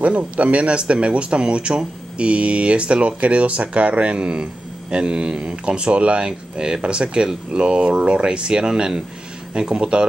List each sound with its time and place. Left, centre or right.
0.0 s speech: right